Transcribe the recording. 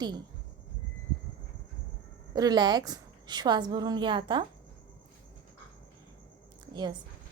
T. Relax. श्वास भरून घ्या आता. येस.